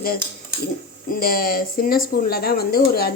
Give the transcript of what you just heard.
இந்த சின்ன ஸ்பூனில் தான் வந்து ஒரு